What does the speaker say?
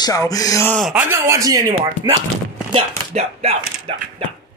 Show. I'm not watching anymore. No, no, no, no, no, no.